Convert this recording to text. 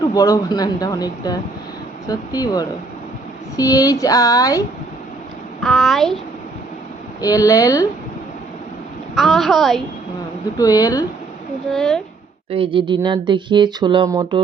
একটু বড় বানানটা অনেকটা, সত্যিই বড়। CHI I L L I দুটো এল। তো এই যে ডিনার দেখিয়ে ছোলা মটর।